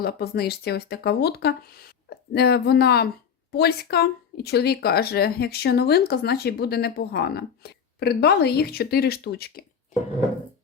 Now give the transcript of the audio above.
По знижці ось така водка. Вона польська, і чоловік каже, якщо новинка, значить буде непогана. Придбала їх 4 штучки.